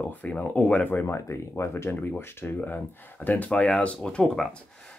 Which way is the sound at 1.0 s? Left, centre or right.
Left.